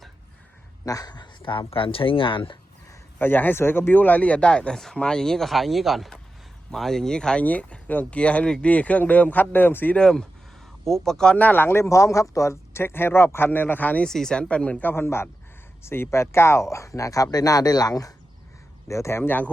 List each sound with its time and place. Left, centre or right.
2.0 s speech: left
3.2 s speech: left; by 7.4 s centre
7.4 s speech: left
9.9 s speech: centre
11.3 s speech: left
14.0 s speech: centre
14.8 s speech: left
17.3 s speech: left
18.9 s speech: left